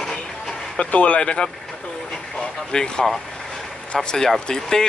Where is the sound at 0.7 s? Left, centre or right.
Left.